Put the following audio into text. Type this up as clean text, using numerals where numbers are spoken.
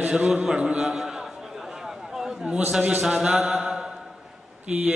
ज़रूर पढ़ूंगा। मूसवी सादात की ये।